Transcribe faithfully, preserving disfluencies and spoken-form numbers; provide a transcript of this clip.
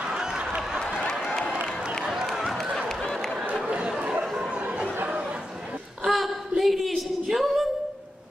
Uh, ladies and gentlemen,